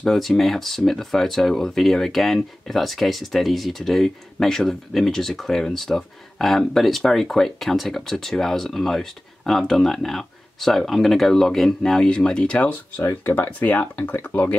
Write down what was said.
You may have to submit the photo or the video again. If that's the case, it's dead easy to do. Make sure the images are clear and stuff. But it's very quick, can take up to 2 hours at the most, and I've done that now. So I'm going to go log in now using my details. So go back to the app and click login.